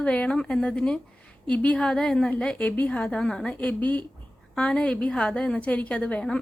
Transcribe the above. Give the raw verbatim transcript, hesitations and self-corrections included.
വേണം എന്നതിന് ഇബിഹാദ എന്നല്ല, എബിഹാദ എന്നാണ്. എബി ആന എബിഹാദ എന്ന് വെച്ചാൽ എനിക്കത് വേണം.